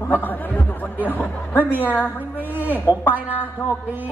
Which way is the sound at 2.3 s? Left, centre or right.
Right.